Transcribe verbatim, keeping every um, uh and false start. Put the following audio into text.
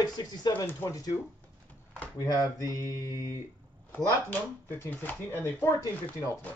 sixty-seven twenty-two. We have the Platinum fifteen sixteen and the fourteen fifteen Ultimate.